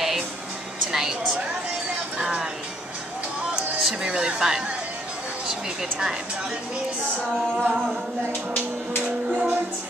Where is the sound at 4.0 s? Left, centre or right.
Centre.